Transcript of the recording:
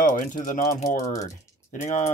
Into the non-horde. Hitting on.